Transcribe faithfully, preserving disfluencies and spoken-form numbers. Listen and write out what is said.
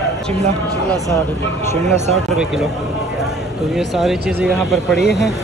शिमला शिमला साठ रुपये। शिमला साठ रुपये किलो। तो ये सारी चीज़ें यहाँ पर पड़ी हैं।